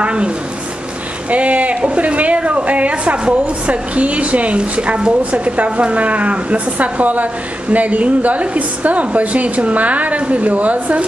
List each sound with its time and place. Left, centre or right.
0.0 s speech: right
1.3 s a woman's voice: right